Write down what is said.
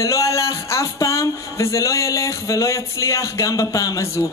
זה לא הלך אף פעם, וזה לא ילך ולא יצליח גם בפעם הזו.